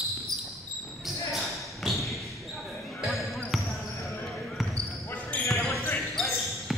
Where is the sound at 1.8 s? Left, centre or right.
Centre.